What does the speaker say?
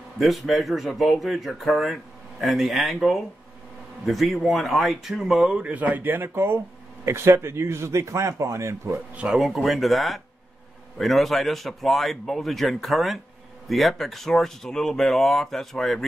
This measures a voltage, a current, and the angle. The V1 I2 mode is identical, except it uses the clamp-on input. So I won't go into that. But you notice I just applied voltage and current. The EPIC source is a little bit off. That's why it